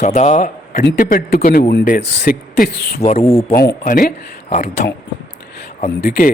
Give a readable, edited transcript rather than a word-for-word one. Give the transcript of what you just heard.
సదా అంటిపెట్టుకుని ఉండే శక్తి స్వరూపం అని అర్థం. అందుకే.